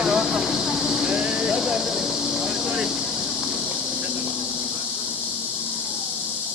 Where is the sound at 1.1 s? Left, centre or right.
Right.